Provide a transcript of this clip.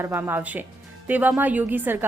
કરવામાં આવશે. તેવામાં યોગી સરકાર.